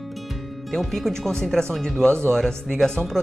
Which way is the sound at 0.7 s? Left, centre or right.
Centre.